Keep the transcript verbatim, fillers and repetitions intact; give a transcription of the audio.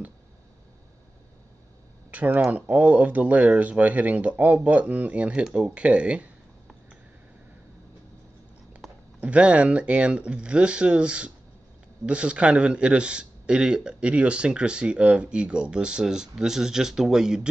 Turn on all of the layers by hitting the all button and hit okay. Then, and this is this is kind of an idiosyncrasy of Eagle. This is this is just the way you do.